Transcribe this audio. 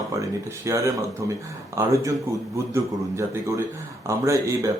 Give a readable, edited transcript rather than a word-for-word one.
পারেন, এটা শেয়ারের মাধ্যমে আরেকজনকে উদ্বুদ্ধ করুন, যাতে করে আমরা এই